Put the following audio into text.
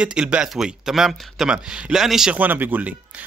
ال pathway. تمام. الآن إيش يا اخوانا بيقول لي؟